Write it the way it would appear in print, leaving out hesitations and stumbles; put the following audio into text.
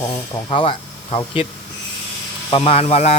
ของเขาอ่ะเขาคิด ประมาณวันละ